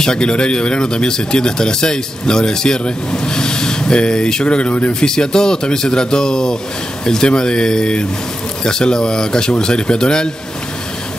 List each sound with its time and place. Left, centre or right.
0.0 s speech: centre
5.0 s speech: centre